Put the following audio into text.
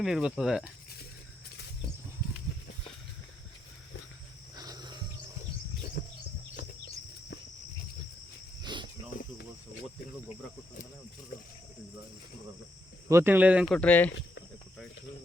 ನೀರು ಬರ್ತದೆ. ನಾವು ಒಂಚೂರು ಹೋದ ತಿಂಗಳು ಗೊಬ್ಬರ ಕೊಟ್ಟಮೇಲೆ ಒಂಚೂರು ಇದು. ಹೋದ ತಿಂಗಳು ಏನು ಕೊಟ್ರಿ? ಅದೇ ಪೊಟ್ಯಾಶು.